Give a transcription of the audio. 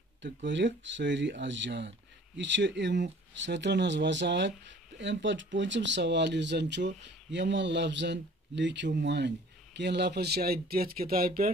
تہٕ کٔرِکھ سٲری از جان۔ یہِ چھِ اَمہِ سطرن ہٕنٛز وضاحت۔ تہٕ اَمہِ پتہٕ چھُ پوٗنٛژِم سوال یُس زن چھُ، یِمن لفظن لیکھِو معنی۔ کینٛہہ لفظ چھِ اَتہِ دِتھ کِتابہِ پٮ۪ٹھ۔